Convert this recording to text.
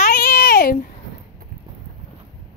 Ryan!